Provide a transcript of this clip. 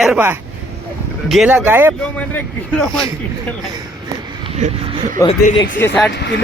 बा गेला गायब. होते 160 किलो.